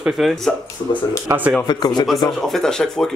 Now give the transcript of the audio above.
Préféré? Ça, ce passage. Ah, c'est en fait quand vous êtes dedans. En fait, à chaque fois que